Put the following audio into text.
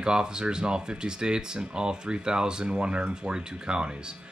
Officers in all 50 states and all 3,142 counties.